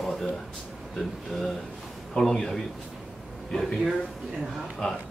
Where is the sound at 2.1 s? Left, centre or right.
Centre.